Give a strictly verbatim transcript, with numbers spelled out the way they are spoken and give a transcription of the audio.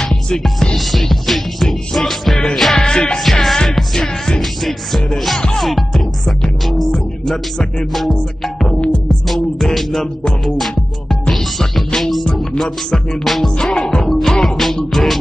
Six, six, six, six, six, that ass. Shake, shake, shake, shake, shake, shake that ass. Shake, dick sucking hoes, nut sucking hoes, hoes, hoes, they ain't nothing but hoes. Dick sucking hoes, nut sucking hoes, hoes, hoes, they ain't.